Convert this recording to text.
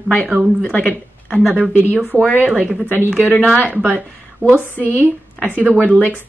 My own, like another video for it, like if it's any good or not, but we'll see. I see the word Lixed